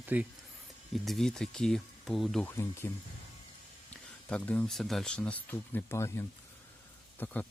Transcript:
І дві такі полудохленькі. Так, дивимося далі. Наступний пагін. Така.